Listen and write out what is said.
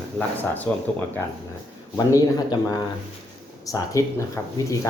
รักษาส้วมทุกอาการนะฮะวันนี้นะฮะจะมา สาธิตนะครับวิธีการ